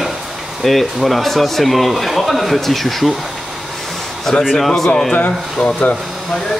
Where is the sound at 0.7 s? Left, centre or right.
Centre.